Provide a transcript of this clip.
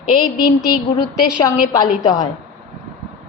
এই দিনটি গুরুত্বের সঙ্গে পালিত হয়।